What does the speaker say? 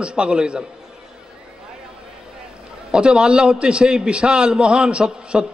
পাগল হয়ে যাবে। অতএব আল্লাহ হচ্ছে সেই বিশাল মহান সত্তা।